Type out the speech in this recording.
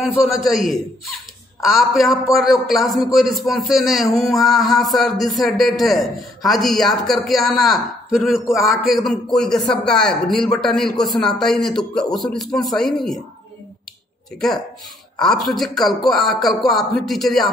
होना चाहिए। आप यहाँ पढ़ रहे हो, क्लास में कोई रिस्पॉन्स ही नहीं, हूँ हाँ हाँ sir this है डेट है, हाँ जी याद करके आना, फिर आके एकदम कोई सब गायब, नील बटा नील, कोई सुनाता ही नहीं, तो वो सब रिस्पॉन्स सही नहीं है। ठीक है, आप सोचिए कल को आप ही टीचर या।